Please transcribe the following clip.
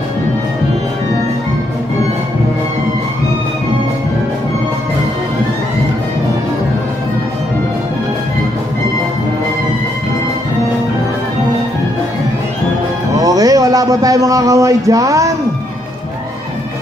Okay, wala ba tayong mga kamay dyan?